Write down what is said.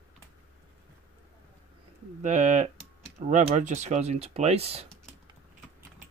The rubber just goes into place.